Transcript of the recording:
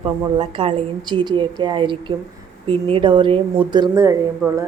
ഒപ്പമുള്ള കളിയും ചിരിയൊക്കെ ആയിരിക്കും പിന്നീട് അവർ മുതിർന്നു കഴിയുമ്പോൾ.